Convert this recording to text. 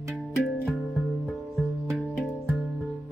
(no speech)